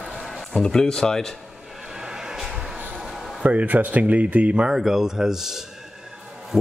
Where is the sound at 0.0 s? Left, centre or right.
Centre.